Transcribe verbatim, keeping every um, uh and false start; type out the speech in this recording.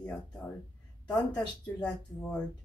Fiatal tantestület volt.